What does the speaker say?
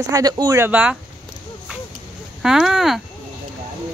ꯁ꯭ꯋꯥꯏꯗ ꯎꯔꯕ? ꯍꯥ?